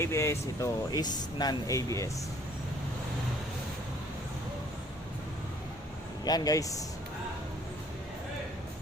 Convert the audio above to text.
ABS, ito is non-ABS. Yan guys.